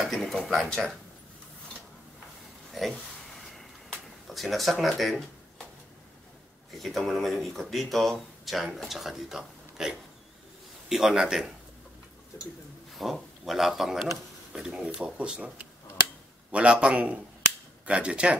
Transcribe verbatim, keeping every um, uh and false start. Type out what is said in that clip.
Natin itong plancha. Okay? Pag sinaksak natin, kikita mo naman yung ikot dito, dyan, at saka dito. Okay? I-on natin. Oh, wala pang ano, pwede mong i-focus, no? Wala pang gadget yan.